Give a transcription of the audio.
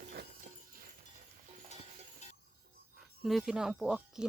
นี่พี่น้อง ปวกกิน